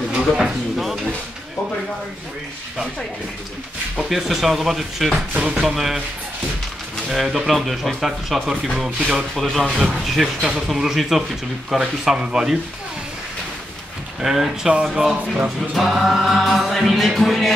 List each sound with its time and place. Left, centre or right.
0.2 s speech: centre
4.1 s speech: centre
5.3 s speech: right
7.1 s speech: centre
14.2 s speech: centre
14.7 s speech: centre
15.1 s speech: right
15.7 s speech: centre